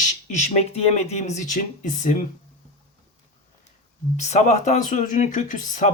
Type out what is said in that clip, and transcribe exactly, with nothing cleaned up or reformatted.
İşmek diyemediğimiz için isim. Sabahtan sözcüğünün kökü sabah.